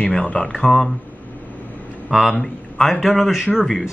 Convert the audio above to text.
gmail.com. I've done other shoe reviews.